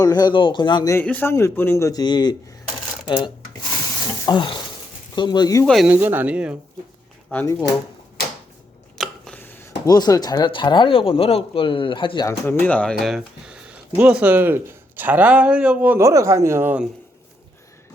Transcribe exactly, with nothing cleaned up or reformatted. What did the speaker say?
해도 그냥 내 일상일 뿐인 거지. 예. 아, 그 뭐 이유가 있는 건 아니에요. 아니고 무엇을 잘, 잘하려고 노력을 하지 않습니다. 예. 무엇을 잘하려고 노력하면.